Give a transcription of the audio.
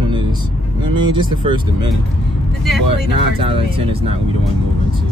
One is, I mean, just the first of many. But 9 times out of 10 is not gonna be the one moving to.